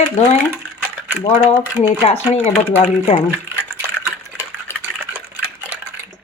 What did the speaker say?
દહીં, બરફ ને ચાસણી ને બધું આવી રીતે આમ.